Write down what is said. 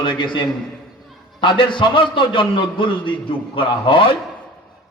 গেছেন, তাদের সমস্ত জন্নতগুলো যদি যোগ করা হয়।